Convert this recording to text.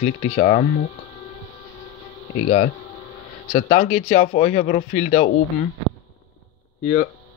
Klick dich an, Muck. Egal. So, dann geht's ja auf euer Profil da oben. Hier.